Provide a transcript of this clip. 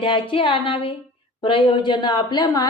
त्याचे आणावे प्रयोजन आपल्या.